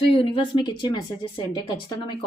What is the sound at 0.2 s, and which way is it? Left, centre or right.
A woman's voice, left.